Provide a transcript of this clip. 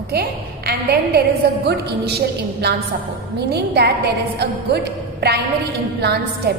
Okay, and then there is a good initial implant support, meaning that there is a good primary implant stability.